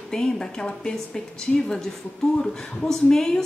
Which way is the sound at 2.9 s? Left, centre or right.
Centre.